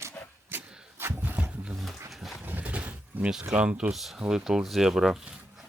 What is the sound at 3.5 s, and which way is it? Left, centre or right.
Speech, centre.